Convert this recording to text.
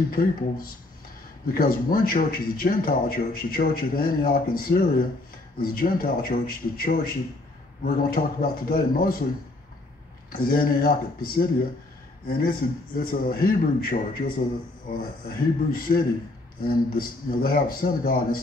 Peoples, because one church is a Gentile church. The church at Antioch in Syria is a Gentile church. The church that we're going to talk about today mostly is Antioch at Pisidia, and it's a Hebrew church. It's a Hebrew city, and this, they have a synagogue.